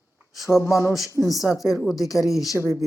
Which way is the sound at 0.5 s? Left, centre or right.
Left.